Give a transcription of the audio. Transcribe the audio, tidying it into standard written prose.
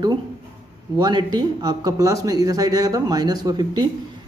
180 आपका प्लस में इधर साइड जाएगा तो माइनस 150।